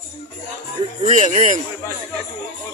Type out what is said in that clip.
Rain, rain.